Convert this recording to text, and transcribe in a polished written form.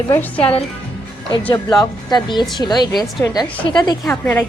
Flavours channel এর যে ব্লগটা দিয়েছিল এই রেস্টুরেন্টটা, সেটা দেখে আপনারা।